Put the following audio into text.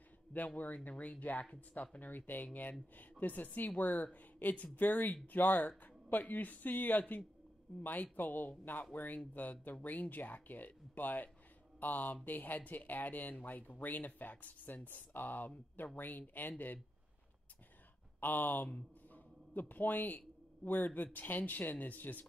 them wearing the rain jacket stuff and everything. And there's a scene where it's very dark, but you see, I think, Michael not wearing the rain jacket, but they had to add in like rain effects since the rain ended. The point where the tension is just